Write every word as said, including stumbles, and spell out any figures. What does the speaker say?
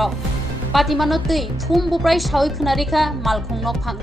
Patimano tui thum buprai saui khwnarikha malkhung nokphang.